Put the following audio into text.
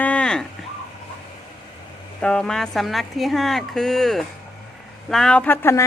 ต่อมาสำนักที่ห้าคือ ลาวพัฒนา